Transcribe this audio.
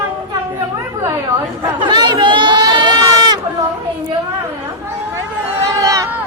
ยังไม่เบื่อเหรอแบบ ไม่เบื่อ คนร้องเพลงเยอะมากเลยนะ ไม่เบื่อ